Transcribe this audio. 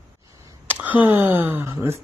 Let's